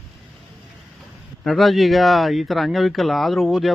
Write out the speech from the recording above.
ನಟರಾಜ್, ಈಗ ಈ ಥರ ಅಂಗವಿಕಲ ಆದರೂ ಓದಿ.